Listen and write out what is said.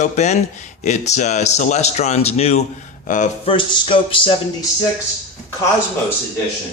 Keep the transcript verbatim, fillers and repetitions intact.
In. It's uh, Celestron's new uh, FirstScope seventy-six Cosmos Edition.